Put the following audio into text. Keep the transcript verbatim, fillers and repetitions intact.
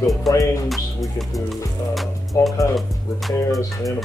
Build frames, we could do uh, all kind of repairs and.